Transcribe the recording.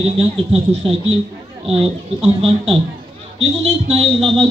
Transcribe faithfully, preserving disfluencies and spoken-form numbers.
Երեմյան կրթաթոշակի անվան տակ։ Եվ ունենք նաև լավագույն։